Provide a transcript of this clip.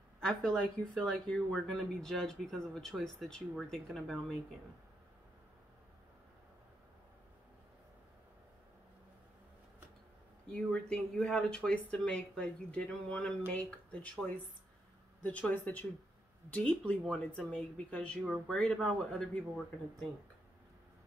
I feel like you feel like you were going to be judged because of a choice that you were thinking about making. You had a choice to make, but you didn't want to make the choice that you deeply wanted to make because you were worried about what other people were going to think.